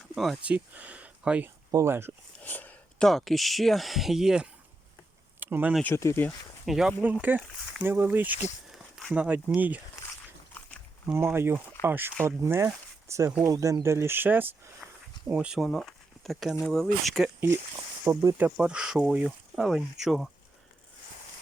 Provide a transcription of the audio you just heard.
Ну, а ці хай полежать. Так, і ще є у мене 4 яблуньки невеличкі. На одній маю аж одне. Це Golden Delicious. Ось воно таке невеличке і побите паршою. Але нічого.